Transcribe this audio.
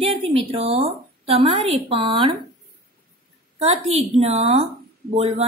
વિદ્યાર્થી મિત્રો, તમારે પણ ક થી જ્ઞ બોલવા.